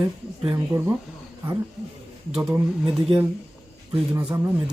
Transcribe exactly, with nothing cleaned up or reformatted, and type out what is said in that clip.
প্রেরণ করব। আর যত মেডিকেল প্রয়োজন আছে আমরা।